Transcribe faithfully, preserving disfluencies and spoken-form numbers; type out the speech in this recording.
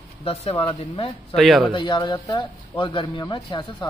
दस से बारह दिन में तैयार हो तैयार हो जाता है और गर्मियों में छह से सात।